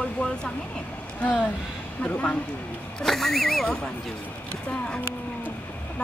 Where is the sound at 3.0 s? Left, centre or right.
Centre.